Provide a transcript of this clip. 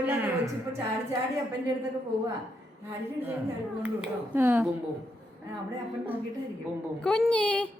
കൊച്ചിപ്പോ ചാടി ചാടി അപ്പന്റെ അടുത്തൊക്കെ പോവാ. ഡാഡിയുടെ അടുത്തേക്ക് ചാടി പോകണ്ടു കേട്ടോ. അവിടെ അപ്പൻ നോക്കിയിട്ടായിരിക്കും. കുഞ്ഞി.